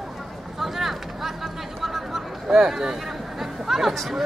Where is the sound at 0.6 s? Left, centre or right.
Centre.